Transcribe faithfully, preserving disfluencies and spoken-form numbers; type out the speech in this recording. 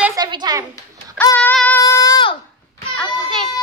This every time. Oh! Okay.